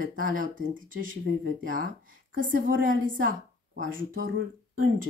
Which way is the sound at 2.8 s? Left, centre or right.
Right.